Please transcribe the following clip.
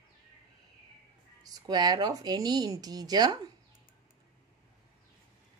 Square of any integer.